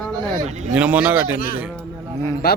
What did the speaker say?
నిన్న మొన్న కట్టింది ఇది.